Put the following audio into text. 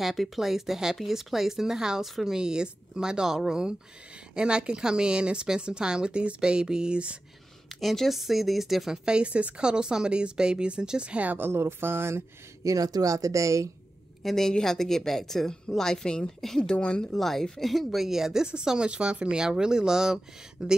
Happy place, the happiest place in the house for me is my doll room. And I can come in and spend some time with these babies and just see these different faces, cuddle some of these babies, and just have a little fun, you know, throughout the day. And then you have to get back to lifing, doing life. But yeah, this is so much fun for me. I really love